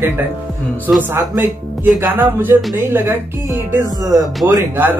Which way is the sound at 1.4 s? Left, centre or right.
Right.